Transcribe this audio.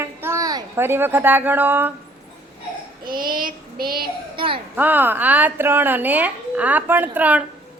ત્રણ. ફરી વખત આ ગણો. એક, બે, ત્રણ. હા, આ ત્રણ અને આ પણ ત્રણ.